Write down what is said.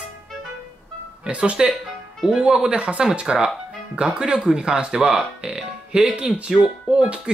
そして、大顎で挟む力、学力に関しては、平均値を大きく